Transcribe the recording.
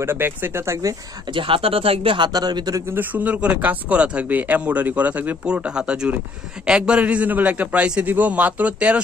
এটা ব্যাক সাইডটা থাকবে, যে হাতাটা থাকবে, হাতাটার ভিতরে কিন্তু সুন্দর করে কাজ করা থাকবে, এমব্রয়ডারি করা থাকবে পুরোটা হাতা জুড়ে। একবারে রিজনেবল একটা প্রাইসে দিব মাত্র 1300।